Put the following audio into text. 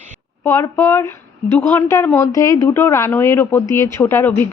পরপর 2 ঘন্টার মধ্যেই দুটো রানওয়ের ওপর দিয়ে ছোটার অভিজ্ঞতা।